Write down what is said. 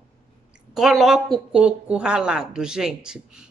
Coloco o coco ralado, gente.